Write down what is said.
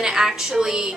Actually